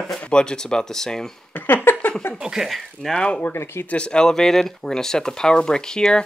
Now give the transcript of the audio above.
Budget's about the same. Okay, now we're gonna keep this elevated. We're gonna set the power brick here.